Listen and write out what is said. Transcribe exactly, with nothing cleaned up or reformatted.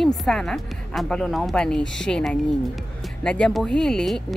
Sana ambalo naomba ni share na nyinyi, na jambo hili ni.